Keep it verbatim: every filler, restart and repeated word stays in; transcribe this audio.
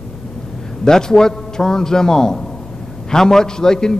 That's what turns them on. How much they can